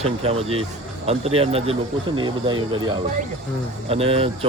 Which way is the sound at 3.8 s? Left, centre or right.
Centre.